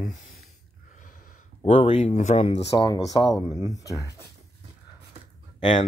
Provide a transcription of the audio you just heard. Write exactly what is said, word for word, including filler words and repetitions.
We're reading from the Song of Solomon. And